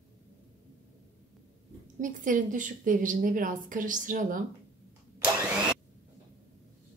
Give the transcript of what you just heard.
Mikserin düşük devirinde biraz karıştıralım.